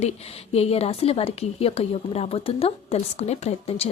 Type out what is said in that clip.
ఏ ఏ రాశుల వారికి ఈ యొక్క యోగం రాబోతుందో తెలుసుకునే ప్రయత్నం చేద్దాం.